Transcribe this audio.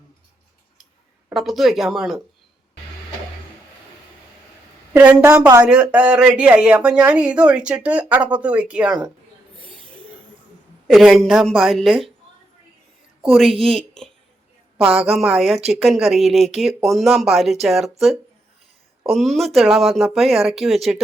അടപ്പത്ത് വയ്ക്കാമാണ്. രണ്ടാം പാല് റെഡിയായി. അപ്പം ഞാൻ ഇതൊഴിച്ചിട്ട് അടപ്പത്ത് വെക്കുകയാണ്. രണ്ടാം പാലിൽ കുറുകി പാകമായ ചിക്കൻ കറിയിലേക്ക് ഒന്നാം പാല് ചേർത്ത് ഒന്ന് തിള വന്നപ്പോൾ ഇറക്കി വെച്ചിട്ട്.